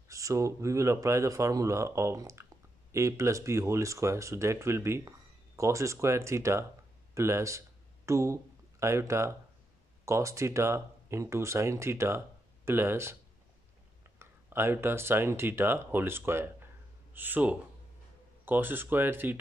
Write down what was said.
So we will apply the formula of a plus b whole square. So that will be cos square theta plus 2 iota cos theta into sin theta plus iota sin theta whole square. So cos square theta.